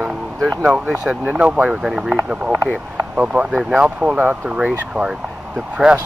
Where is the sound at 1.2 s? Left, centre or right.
Right.